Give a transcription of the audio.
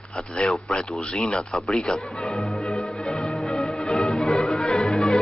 Atdheu pret uzinat, fabrikat.